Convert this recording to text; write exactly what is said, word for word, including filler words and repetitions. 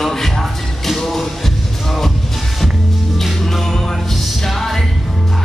Don't have to go. Oh, you know what you started.